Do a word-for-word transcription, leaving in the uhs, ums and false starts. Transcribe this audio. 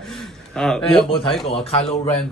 啊，你有冇睇過啊？Kylo Ren？